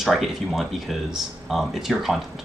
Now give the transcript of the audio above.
Strike it if you want because it's your content.